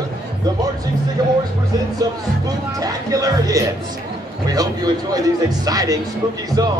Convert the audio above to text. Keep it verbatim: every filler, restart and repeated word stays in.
The Marching Sycamores present some spooktacular hits. We hope you enjoy these exciting spooky songs.